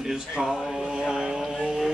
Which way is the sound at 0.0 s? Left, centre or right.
Centre.